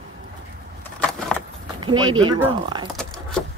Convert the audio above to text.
Canadian walleye.